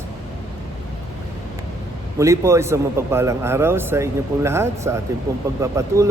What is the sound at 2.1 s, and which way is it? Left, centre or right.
A man's voice, centre.